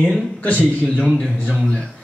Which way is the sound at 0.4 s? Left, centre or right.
Left.